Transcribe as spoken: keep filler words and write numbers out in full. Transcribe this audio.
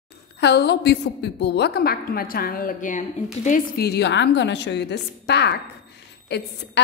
Hello beautiful people, welcome back to my channel again. In today's video, I'm gonna show you this pack. It's